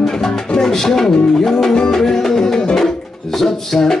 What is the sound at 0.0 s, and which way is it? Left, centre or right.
Music, centre.